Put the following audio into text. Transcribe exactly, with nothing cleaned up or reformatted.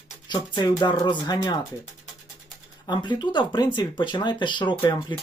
Щоб цей удар розганяти. Амплітуда, в принципі, починайте з широкої амплітуди.